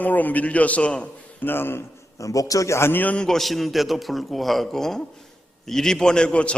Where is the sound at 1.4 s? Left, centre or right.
Left.